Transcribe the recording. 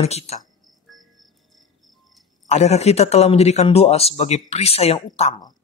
Kita? Adakah kita telah menjadikan doa sebagai perisai yang utama?